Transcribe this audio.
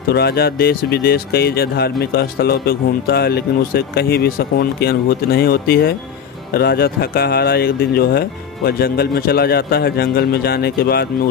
तो राजा देश विदेश कई धार्मिक स्थलों पे घूमता है, लेकिन उसे कहीं भी सुकून की अनुभूति नहीं होती है। राजा थका हारा एक दिन जो है वह जंगल में चला जाता है। जंगल में जाने के बाद में।